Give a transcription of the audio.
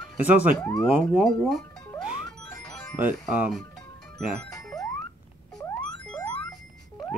It sounds like whoa, whoa, whoa. But, yeah.